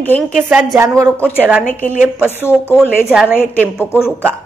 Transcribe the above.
Gang के साथ जानवरों को चराने के लिए पशुओं को ले जा रहे टेम्पो को रोका।